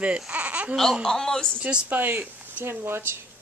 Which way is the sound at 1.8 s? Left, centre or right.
Right.